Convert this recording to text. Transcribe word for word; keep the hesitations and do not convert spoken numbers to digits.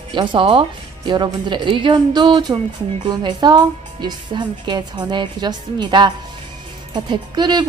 여러분들의 의견도 좀 궁금해서 뉴스 함께 전해드렸습니다. 자, 댓글을